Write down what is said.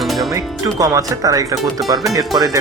জমি একটু কম আছে তারা এটা করতে পারবেন। এরপরে।